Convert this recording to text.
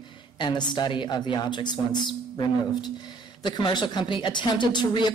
and the study of the objects once removed. The commercial company attempted to